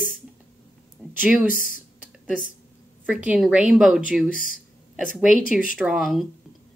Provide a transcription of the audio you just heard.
Juice, this freaking rainbow juice that's way too strong.